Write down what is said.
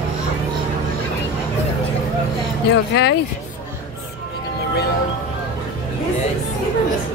You okay? Yes.